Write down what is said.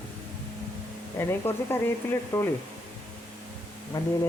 വേണമെങ്കിൽ കുറച്ച് കറിവേപ്പില ഇട്ടോളി, മല്ലിയില.